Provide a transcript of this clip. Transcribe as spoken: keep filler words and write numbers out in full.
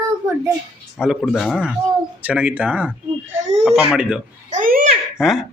ಹಾಲು ಕುಡ್ದಾ? ಚೆನ್ನಾಗಿತ್ತಾ ಅಪ್ಪ ಮಾಡಿದ್ದು? ಹಾಂ.